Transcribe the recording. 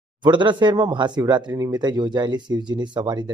વડોદરા શહેરમાં મહાશિવરાત્રી નિમિત્તે યોજાયેલી શિવજીની સવારી.